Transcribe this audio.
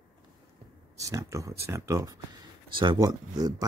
Snapped off, it snapped off. So what the